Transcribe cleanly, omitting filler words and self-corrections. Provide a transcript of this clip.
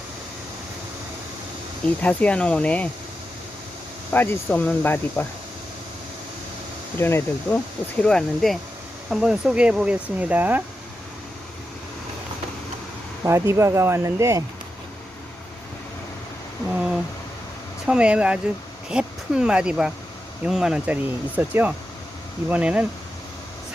이 다수야 농원에 빠질 수 없는 마디바, 이런 애들도 또 새로 왔는데 한번 소개해 보겠습니다. 마디바가 왔는데 처음에 아주 대품 마디바 6만원짜리 있었죠. 이번에는